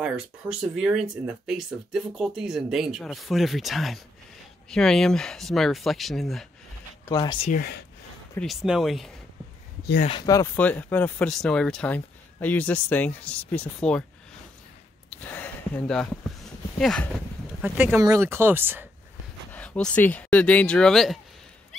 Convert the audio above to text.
Perseverance in the face of difficulties and danger. About a foot every time. Here I am. This is my reflection in the glass here. Pretty snowy. Yeah, about a foot of snow every time. I use this thing, it's just a piece of floor. And yeah, I think I'm really close. We'll see the danger of it.